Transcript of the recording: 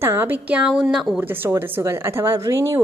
സ്ഥാപിക്കാവുന്ന ഊർജ്ജ സ്രോതസ്സുകൾ അഥവാ.